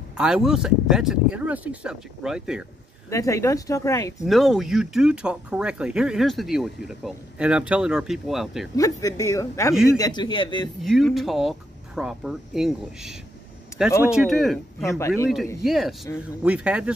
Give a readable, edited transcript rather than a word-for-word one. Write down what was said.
I will say that's an interesting subject right there. That I don't talk right. No, you do talk correctly. Here's the deal with you, Nicole, and I'm telling our people out there. What's the deal? I'm eager to hear this. You talk proper English. That's what you do. You really English. Do. Yes. We've had this.